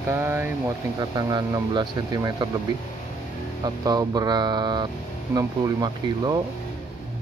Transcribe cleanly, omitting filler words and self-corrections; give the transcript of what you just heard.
Muat tingkat tangan 16 cm lebih atau berat 65 kilo.